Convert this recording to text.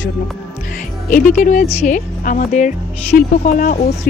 জন্য। এদিকে রয়েছে আমাদের শিল্পকলা ও।